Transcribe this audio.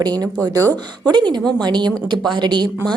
அப்படின்னு போது உடனே நம்ம மணியும் இங்கே பாருடி,